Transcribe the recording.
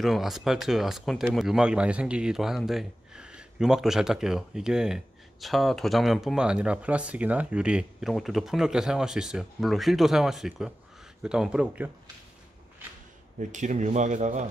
이런 아스팔트, 아스콘 때문에 유막이 많이 생기기도 하는데 유막도 잘 닦여요. 이게 차 도장면 뿐만 아니라 플라스틱이나 유리 이런 것들도 폭넓게 사용할 수 있어요. 물론 휠도 사용할 수 있고요. 이것도 한번 뿌려볼게요. 기름 유막에다가.